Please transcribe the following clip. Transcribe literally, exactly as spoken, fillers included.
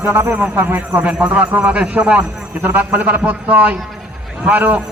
জানাবে এবং ওয়েট করবেন। বলটা আক্রমণ আগে সুমন, ভিতর ব্যাক বলে করে প্রত্যয় ফারুক।